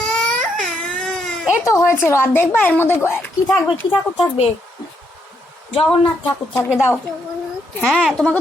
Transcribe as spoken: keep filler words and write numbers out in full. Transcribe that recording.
এই তো হয়েছে রথ, দেখবা এর মধ্যে কি থাকবে? কি ঠাকুর থাকবে? জগন্নাথ ঠাকুর থাকবে। দাও। হ্যাঁ, তোমাকে।